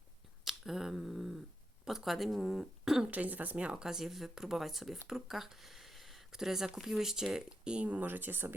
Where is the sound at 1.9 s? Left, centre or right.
Centre.